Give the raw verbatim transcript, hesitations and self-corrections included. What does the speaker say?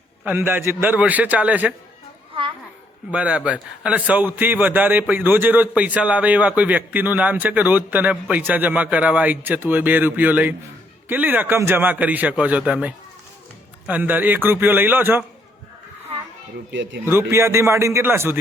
અંદાજિત દર વર્ષે ચાલે છે? બરાબર. અને સૌથી વધારે પૈ- રોજે રોજ પૈસા લાવે એવા કોઈ વ્યક્તિનું નામ છે કે રોજ તને પૈસા જમા કરાવવા આવી જ જતું હોય બે રૂપિયો લઈ? કેટલી રકમ જમા કરી શકો છો તમે અંદર? એક રૂપિયો લઈ લો છો? રૂપિયાથી. રૂપિયાથી માંડીને કેટલા સુધી?